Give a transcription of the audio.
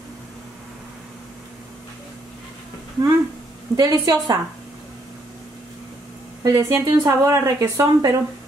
Deliciosa. Le siente un sabor a requesón, pero